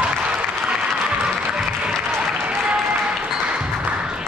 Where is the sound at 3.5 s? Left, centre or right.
Right.